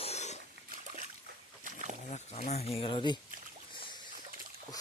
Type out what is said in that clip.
কানা হয়ে গেল রে।